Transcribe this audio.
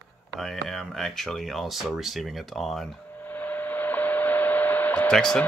I am actually also receiving it on the Tecsun.